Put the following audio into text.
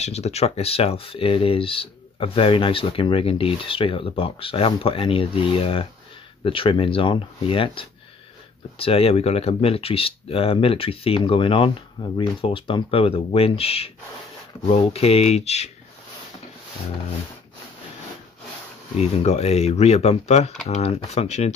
To the truck itself, it is a very nice looking rig indeed, straight out of the box. I haven't put any of the trimmings on yet, but yeah, we got like a military theme going on. A reinforced bumper with a winch, roll cage. We even got a rear bumper and a functioning